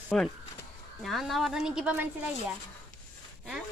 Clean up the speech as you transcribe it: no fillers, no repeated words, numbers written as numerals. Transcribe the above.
ഞാൻ എന്നാ പറഞ്ഞ നിനക്കിപ്പോ മനസ്സിലായില്ല? ഏ?